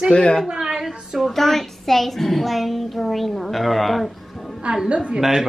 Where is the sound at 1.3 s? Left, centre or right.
Centre.